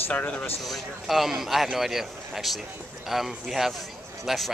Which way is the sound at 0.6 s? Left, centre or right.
Centre.